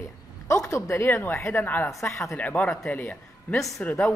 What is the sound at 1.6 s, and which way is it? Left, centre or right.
Speech, left.